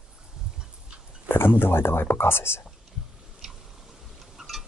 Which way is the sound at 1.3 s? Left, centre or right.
Left.